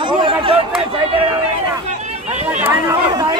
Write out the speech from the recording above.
Cycle.